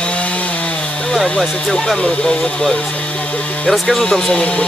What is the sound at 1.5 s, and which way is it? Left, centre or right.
Speech, centre.